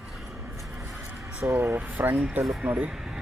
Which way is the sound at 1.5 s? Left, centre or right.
Right.